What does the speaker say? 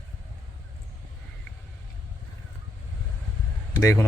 দেখুন।